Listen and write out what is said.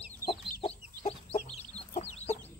(no speech)